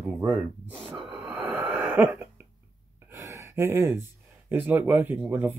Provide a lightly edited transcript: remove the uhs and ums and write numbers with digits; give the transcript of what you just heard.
Room. It is. It's like working when I've